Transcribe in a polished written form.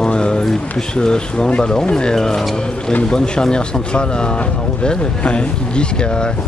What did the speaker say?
Eu plus souvent le ballon, mais trouvé une bonne charnière centrale à Rodez, avec un petit disque.